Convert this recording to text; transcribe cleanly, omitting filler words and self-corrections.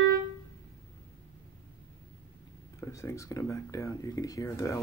Everything's gonna back down. You can hear the